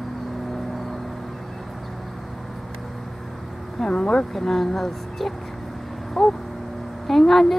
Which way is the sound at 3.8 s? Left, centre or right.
Centre.